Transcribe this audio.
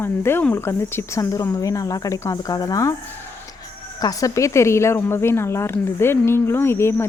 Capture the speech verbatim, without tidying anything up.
வந்து உங்களுக்கு வந்து சிப்ஸ் வந்து ரொம்பவே நல்லா கிடைக்கும். அதுக்காக தான். கசப்பே தெரியல, ரொம்பவே நல்லா இருந்தது. நீங்களும் இதே மாதிரி.